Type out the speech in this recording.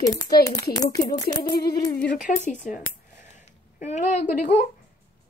이렇게 이렇게 이렇게 이렇게 이렇게 할 수 있어요. 그리고.